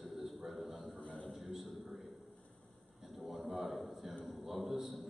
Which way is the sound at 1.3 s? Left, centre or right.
Centre.